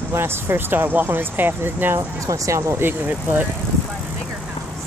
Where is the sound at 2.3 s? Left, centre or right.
Right.